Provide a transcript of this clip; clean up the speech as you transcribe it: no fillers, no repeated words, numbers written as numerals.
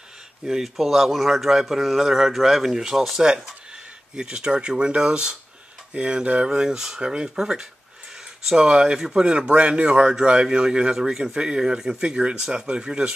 You know, you pull out one hard drive, put in another hard drive, and you're all set. You get to start your Windows, and everything's perfect. So if you put in a brand new hard drive, you know, you're gonna have to reconfigure, you're gonna have to configure it and stuff. But if you're just